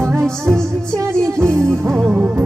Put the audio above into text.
的心，请你幸福。